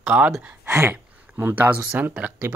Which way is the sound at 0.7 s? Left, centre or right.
Right.